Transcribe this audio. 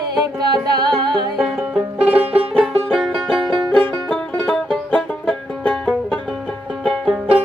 কাদায়।